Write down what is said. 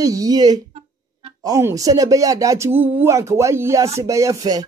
Yie. Ɔho sɛnea ɛbɛyɛ adaakye wowu anka wayi ase bɛyɛ fɛ.